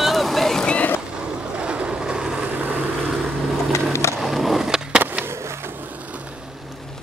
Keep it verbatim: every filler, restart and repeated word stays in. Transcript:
Bacon.